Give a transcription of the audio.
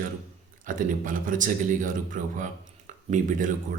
అతన్ని బలపరచగలిగారు ప్రభువా. మీ బిడ్డలు కూడా.